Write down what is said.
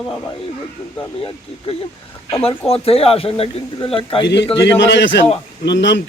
বাবা, এই পর্যন্ত আমি আর কি কই, আমার কথাই আসে না। কিন্তু যিনি মারা গেছেন ওনার নাম?